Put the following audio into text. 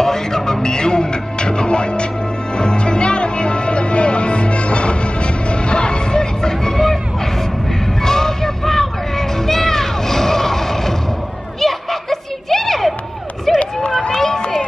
I am immune to the light. You're not immune to the Force. Students, Force push! All your power, now! Yes, you did it! Students, you were amazing!